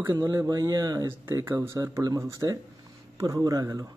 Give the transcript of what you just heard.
Que no le vaya a causar problemas a usted, por favor hágalo.